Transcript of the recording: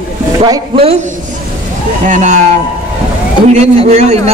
Right, Blue? And he didn't really know.